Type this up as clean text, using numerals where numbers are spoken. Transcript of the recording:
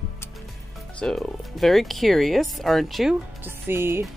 So, very curious, aren't you, to see